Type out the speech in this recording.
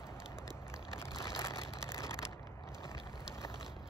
(no speech)